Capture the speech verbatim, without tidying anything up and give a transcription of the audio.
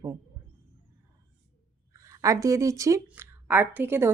আর দিয়ে দিচ্ছি আট থেকে দশ।